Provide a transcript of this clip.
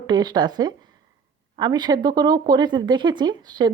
Test আসে। আমি সেদ্ধ করেও করে দেখেছি।